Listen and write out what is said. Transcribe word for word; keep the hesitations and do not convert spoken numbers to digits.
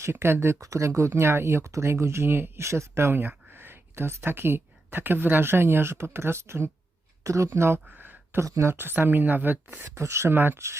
Się kiedy, którego dnia i o której godzinie i się spełnia. I to jest taki, takie wrażenie, że po prostu trudno, trudno czasami nawet powstrzymać.